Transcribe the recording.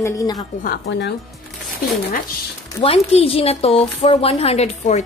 Finally, nakakuha ako ng spinach. 1 kg na to for 140.